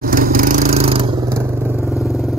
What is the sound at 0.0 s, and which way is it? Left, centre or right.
Vehicle, right.